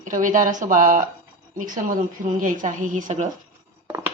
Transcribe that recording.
रवेदार असं मिक्सरमधून फिरून घ्यायचं आहे हे सगळं.